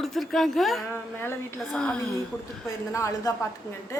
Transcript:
கொடுத்துருக்காங்க. மேலே வீட்டில் சாவி கொடுத்துட்டு போயிருந்தேன்னா அழுதா பார்த்துக்குங்கன்ட்டு.